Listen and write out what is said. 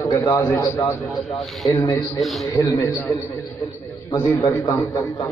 گداز اچ، علم اچ، حلم اچ مزید برکتاں۔